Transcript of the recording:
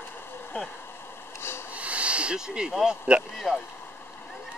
Idziesz czy nie idziesz? Nie. Wbijaj.